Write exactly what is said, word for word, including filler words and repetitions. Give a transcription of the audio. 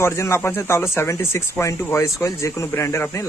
Original না পাচ্ছেন তাহলে seventy six point two voice coil যে কোনো ব্র্যান্ডের আপনি।